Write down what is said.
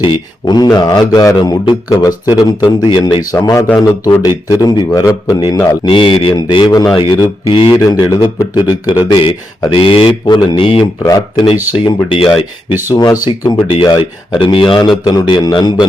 உண்ண ஆகாரம் உடுக்க வஸ்திரம் தந்து என்னை சமாதானத்தோட திரும்பி வரப்பண்ணினால் நீர் என் தேவனாய் இருப்பீர் என்று எழுதப்பட்டிருக்கிறதே, அதே போல நீயும் பிரார்த்தனை செய்யும்படியாய் விசுவாசிக்கும்படியாய் அருமையான தன்னுடைய நண்பன்.